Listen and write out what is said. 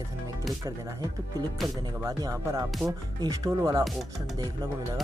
में क्लिक कर देना है। तो क्लिक कर देने के बाद यहाँ पर आपको इंस्टॉल वाला ऑप्शन देखने को मिलेगा।